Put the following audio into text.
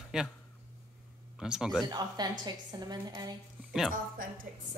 Yeah. That smell good. Is it authentic cinnamon, Annie? Yeah. Authentic.